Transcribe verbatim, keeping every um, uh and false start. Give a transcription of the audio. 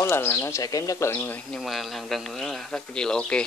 Là, là nó sẽ kém chất lượng mọi người, nhưng mà hàng rừng nó là rất là ok.